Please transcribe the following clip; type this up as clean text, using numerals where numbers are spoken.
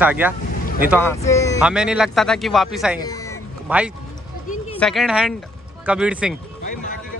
आ गया, नहीं तो हमें नहीं लगता था कि वापस आएंगे भाई। Second hand Kabir Singh.